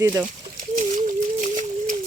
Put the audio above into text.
দিয়ে দাও।